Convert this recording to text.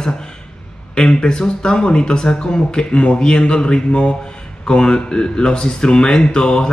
O sea, empezó tan bonito, o sea, como que moviendo el ritmo con los instrumentos.